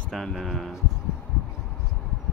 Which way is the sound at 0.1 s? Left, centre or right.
Centre.